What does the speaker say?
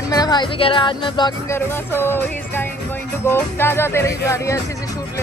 मेरा भाई भी कह रहा है आज मैं ब्लॉगिंग करूँगा, so he is going to go. जा जा तेरी बारी है, अच्छी सी शूट ले।